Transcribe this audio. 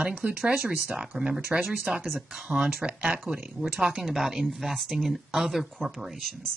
Include treasury stock. Remember, treasury stock is a contra equity. We're talking about investing in other corporations.